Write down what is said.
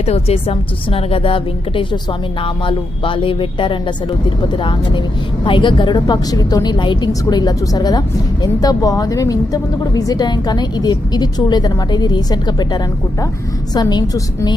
అయితే వచ్చేసాం. చూస్తున్నారు కదా, వెంకటేశ్వర స్వామి నామాలు బాలే పెట్టారండి అసలు తిరుపతి రాగానే. పైగా గరుడ పక్షితోని లైటింగ్స్ కూడా ఇలా చూసారు కదా, ఎంత బాగుంది. మేము ఇంతకుముందు కూడా విజిట్ అయ్యాం కానీ ఇది చూడలేదనమాట. ఇది రీసెంట్గా పెట్టారనుకుంటా. సో మేము.